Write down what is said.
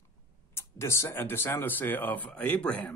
descendancy of Abraham.